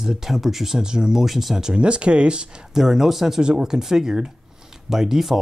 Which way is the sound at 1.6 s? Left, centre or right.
Centre.